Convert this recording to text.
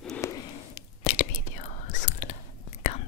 Del video sul.